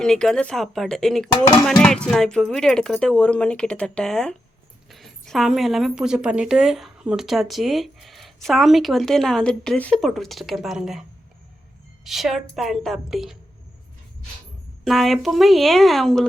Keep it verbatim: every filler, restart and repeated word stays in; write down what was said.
இன்றைக்கி வந்து சாப்பாடு. இன்றைக்கி ஒரு மணி ஆயிடுச்சு. நான் இப்போ வீடியோ எடுக்கிறதே ஒரு மணி கிட்டத்தட்ட. சாமி எல்லாமே பூஜை பண்ணிவிட்டு முடிச்சாச்சு. சாமிக்கு வந்து நான் வந்து ட்ரெஸ்ஸு போட்டு வச்சுருக்கேன் பாருங்கள், ஷர்ட் பேண்ட். அப்படி நான் எப்போவுமே ஏன் உங்களுக்கு.